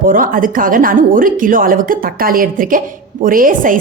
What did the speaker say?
போகிறோம். அதுக்காக நான் 1 கிலோ அளவுக்கு தக்காளி எடுத்திருக்கேன். ஒரே சைஸ்.